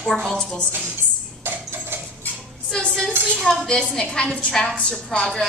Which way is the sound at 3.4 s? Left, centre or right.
Centre.